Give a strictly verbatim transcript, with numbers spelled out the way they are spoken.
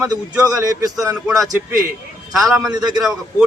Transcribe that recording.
మంది ఉద్యోగాలు వేపిస్తానని కూడా చెప్పి చాలా మంది దగ్గర ఒక కోటి.